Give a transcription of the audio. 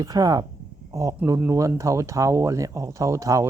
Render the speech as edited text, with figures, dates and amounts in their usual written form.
คราบออกนวลๆเทาๆอะไรออกเทาๆ